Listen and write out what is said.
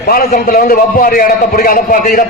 பாலசமுத்திரத்துல வந்து வப்பாரி இடத்தை பிடிக்க அதை பார்க்க இதை.